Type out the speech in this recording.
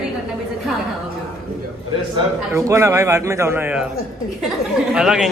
अरे सर। रुको ना भाई, बाद में जाओ ना यार। अलग।